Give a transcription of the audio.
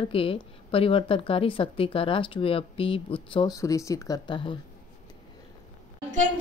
के परिवर्तनकारी शक्ति का राष्ट्रव्यापी उत्सव सुनिश्चित करता है।